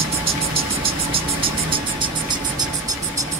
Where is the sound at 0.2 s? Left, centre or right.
Centre.